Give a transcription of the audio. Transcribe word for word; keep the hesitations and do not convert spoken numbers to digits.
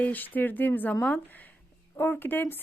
Değiştirdiğim zaman orkidem.